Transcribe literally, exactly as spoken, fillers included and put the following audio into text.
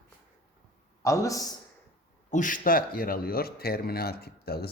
Ağız uçta yer alıyor. Terminal tipte ağız.